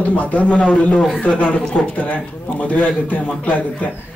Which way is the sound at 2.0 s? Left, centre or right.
Left.